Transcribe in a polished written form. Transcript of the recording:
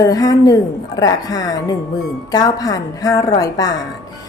อร์ 51 ราคา 19,500 บาท